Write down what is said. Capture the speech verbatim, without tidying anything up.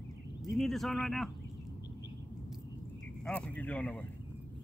Do you need this on right now? I don't think you're going nowhere.